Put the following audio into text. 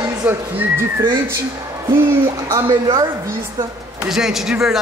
Isso aqui, de frente, com a melhor vista. E, gente, de verdade,